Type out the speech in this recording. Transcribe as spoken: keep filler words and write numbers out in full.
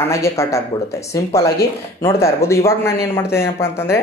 ತಾನಾಗೆ ಕಟ್ ಆಗಿಬಿಡುತ್ತೆ. ಸಿಂಪಲ್ ಆಗಿ ನೋಡ್ತಾ ಇರ್ಬೋದು. ಇವಾಗ ನಾನು ಏನು ಮಾಡ್ತಾ ಇದ್ದೀನಪ್ಪ ಅಂತಂದರೆ.